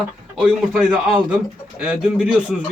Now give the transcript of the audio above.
O yumurtayı da aldım. Dün biliyorsunuz.